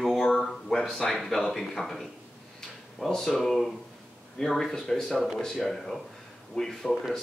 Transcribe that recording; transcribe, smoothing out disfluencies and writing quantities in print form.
Your website developing company? Well, so NeoReef is based out of Boise, Idaho. We focus